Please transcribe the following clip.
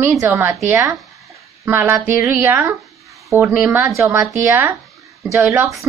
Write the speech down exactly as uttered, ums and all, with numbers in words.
Jamatia, Malati Reang, Purnima Jamatia, Joylakshmi.